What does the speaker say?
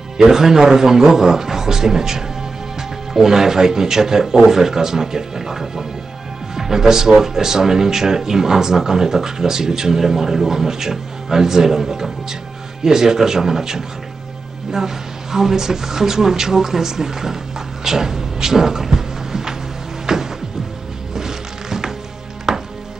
Երեխային առևանգողը փախուստի մեջ է։ Ու նաև հայտնի չէ, թե ով էր կազմակերպել առևանգումը։ Այնպես որ այս ամեն ինչը իմ անձնական հետաքրքրասիրությունները մարելու համար չէ, այլ ձեր անվտանգության։ Ես երկար ժամանակ չեմ խլի։ Լավ, համեցեք, խնդրում եմ չհոգնեցնեք։ Չէ, շնորհակալ եմ։